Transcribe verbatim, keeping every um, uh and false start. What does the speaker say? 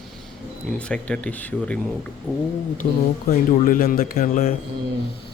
Infected tissue removed. ഓ, ഇത് നോക്കൂ, അതിന്റെ ഉള്ളിൽ എന്തൊക്കെയാണുള്ളത്.